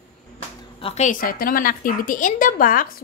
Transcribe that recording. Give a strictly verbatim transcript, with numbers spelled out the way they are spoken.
Okay, so ito naman activity in the box.